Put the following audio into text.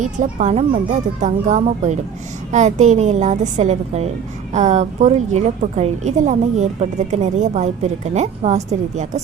வீட்டில் பணம் வந்து அது தங்காமல் போயிடும். தேவையில்லாத செலவுகள், பொருள் இழப்புகள் இதெல்லாமே ஏற்படுறதுக்கு நிறைய வாய்ப்பு இருக்குன்னு வாஸ்து ரீதியாக.